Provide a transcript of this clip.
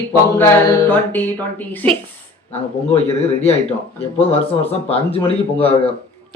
Pongal 2026. நாங்கள் பொங்க வைக்கிறதுக்கு ரெடி ஆயிட்டோம். எப்போதும் வருஷம் வருஷம் இப்போ 5 மணிக்கு பொங்க.